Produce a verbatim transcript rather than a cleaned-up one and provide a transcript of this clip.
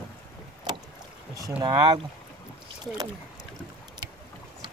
Mexer na água. Isso aí.